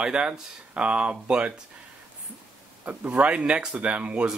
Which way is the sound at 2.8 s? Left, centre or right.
Right.